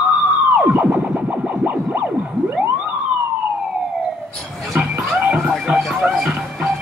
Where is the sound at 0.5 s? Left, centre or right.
Right.